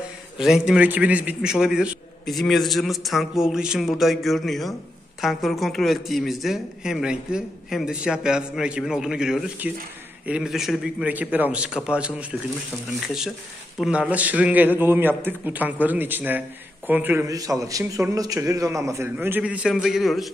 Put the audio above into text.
Renkli mürekkebiniz bitmiş olabilir. Bizim yazıcımız tanklı olduğu için burada görünüyor. Tankları kontrol ettiğimizde hem renkli hem de siyah beyaz mürekkebin olduğunu görüyoruz ki elimizde şöyle büyük mürekkepler almıştık. Kapağı açılmış, dökülmüş sanırım birkaçı. Bunlarla şırıngayla dolum yaptık bu tankların içine. Kontrolümüzü sağladık. Şimdi sorunu nasıl çözeriz ondan bahsedelim. Önce bilgisayarımıza geliyoruz.